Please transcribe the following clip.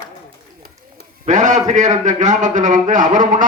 பேராசிரியர் இந்த கிராமத்துல வந்து அவர் முன்னாள்.